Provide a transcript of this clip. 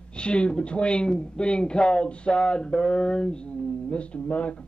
Shoot, between being called Sideburns and Mr.